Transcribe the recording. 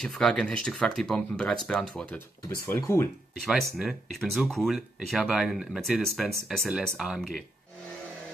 Frage in #FragDieBomben bereits beantwortet. Du bist voll cool. Ich weiß, ne? Ich bin so cool. Ich habe einen Mercedes-Benz SLS AMG.